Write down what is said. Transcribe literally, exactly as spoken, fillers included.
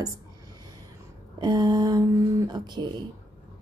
Um, okay.